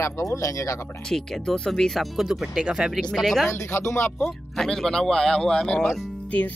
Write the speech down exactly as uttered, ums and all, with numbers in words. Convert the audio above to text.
आपका वो लहंगे का कपड़ा है। ठीक है, दो सौ बीस आपको दुपट्टे का फैब्रिक मिलेगा। इसका थंबनेल दिखा दूं मैं आपको, थंबनेल हाँ जी, बना हुआ आया हुआ है मेरे पास। और तीन।